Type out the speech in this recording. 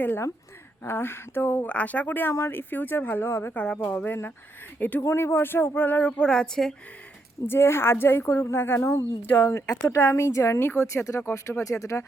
ফেললাম। তো আশা করি আমার ফিউচার ভালো হবে, খারাপ হবে না। এটুকুনি ভরসা উপরওয়ালার উপর আছে যে আর যাই করুক না কেন, এতটা আমি জার্নি করছি, এতটা কষ্ট পাচ্ছি, এতটা।